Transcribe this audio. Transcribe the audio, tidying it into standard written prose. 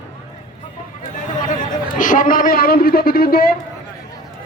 সংগ্রামী আমন্ত্রিত অতিথিবৃন্দ।